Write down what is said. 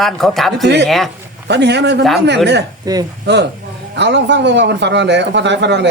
านเขาถามซื้อแห ฝันแหหน่อย มันแม่นเด้ เออ เอาลองฟังเบิ่งว่ามันฝันว่าไง เอาภาษาฝันว่าไง